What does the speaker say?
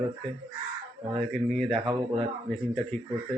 তোমাদেরকে নিয়ে দেখাবো কোথায় মেশিনটা ঠিক করতে।